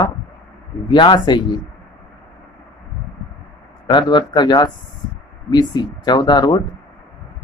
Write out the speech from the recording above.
व्यास है ये अर्धवृत्त का व्यास BC 14 root.